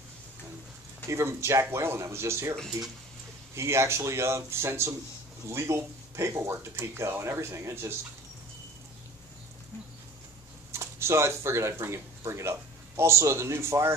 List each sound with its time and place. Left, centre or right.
1.0 s speech: right
10.7 s speech: right